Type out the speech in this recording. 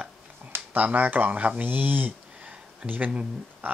ตามหน้ากล่องนะครับนี่ อันนี้เป็น